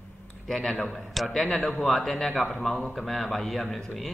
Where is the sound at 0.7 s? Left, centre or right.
Left.